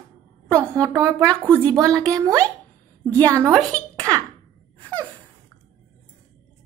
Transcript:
তহঁতৰ পৰা খুজিব লাগে মই জ্ঞানৰ শিক্ষা।